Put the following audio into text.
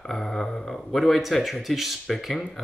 What do I teach? I teach speaking.